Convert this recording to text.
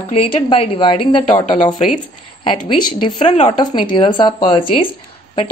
Calculated by dividing the total of rates at which different lot of materials are purchased by.